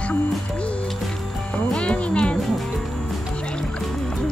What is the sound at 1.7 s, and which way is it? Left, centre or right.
Music, left.